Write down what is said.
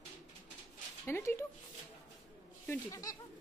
है ना टीटू? क्यों टीटू?